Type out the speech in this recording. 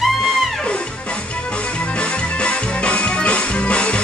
(no speech)